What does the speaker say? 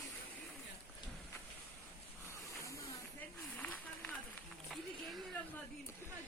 Ama sen miydin? Hiç tanımadım. Biri geliyor ama diyeyim. Kime?